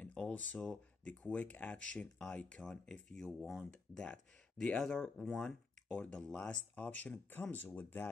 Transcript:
And also the quick action icon if you want that. The other one, or the last option, comes with that.